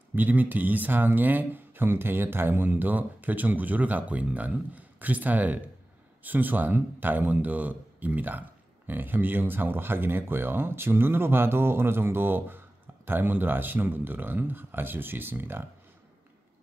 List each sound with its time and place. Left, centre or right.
0.1 s a man's voice: right